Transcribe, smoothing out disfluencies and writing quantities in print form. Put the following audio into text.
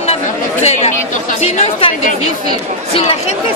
Una pulsera. Si no es tan difícil, si la gente.